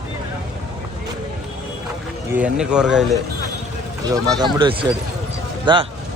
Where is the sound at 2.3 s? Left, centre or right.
Centre.